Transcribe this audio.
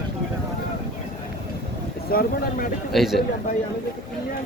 এই যে।